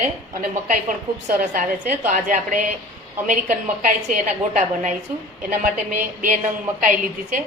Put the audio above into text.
અને મકાઈ પણ ખૂબ સરસ આવે છે. તો આજે આપણે અમેરિકન મકાઈ છે એના ગોટા બનાવીશું. એના માટે મેં 2 નંગ મકાઈ લીધી છે.